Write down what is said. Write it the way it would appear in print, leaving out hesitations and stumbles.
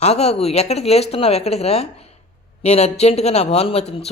ఆగాగు, ఎక్కడికి లేస్తున్నావు, ఎక్కడికి రా? నేను అర్జెంటుగా నా భానుమతిని.